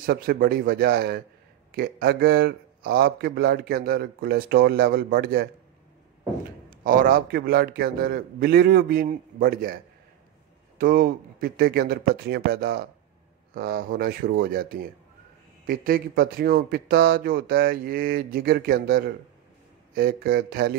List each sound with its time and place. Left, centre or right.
0.0 s a man's voice: right
6.7 s a man's voice: right
10.8 s a man's voice: right